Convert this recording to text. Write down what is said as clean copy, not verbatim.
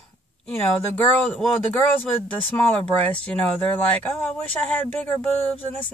You know, the girls with the smaller breasts, you know, they're like, oh, I wish I had bigger boobs and this.